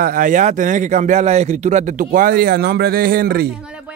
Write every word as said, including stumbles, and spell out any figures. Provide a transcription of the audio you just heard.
Allá tenés que cambiar las escrituras de tu cuadri a nombre de Henry.